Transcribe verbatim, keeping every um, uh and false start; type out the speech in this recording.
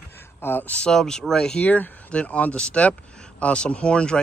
Uh, subs right here. Then on the step, uh, some horns right.